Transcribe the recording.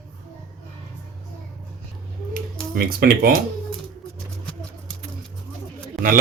Mix பண்ணிப்போம். நல்லா.